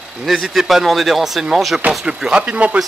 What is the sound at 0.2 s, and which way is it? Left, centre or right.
Speech, centre.